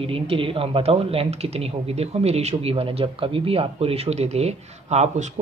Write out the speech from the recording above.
इनकी बताओ लेंथ कितनी होगी। देखो हमें रेशो गिवन है, जब कभी भी आपको रेशो दे दे आप उसको।